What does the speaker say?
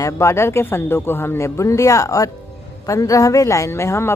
Border के फंदों को हमने बुन लिया और 15वें लाइन में हम।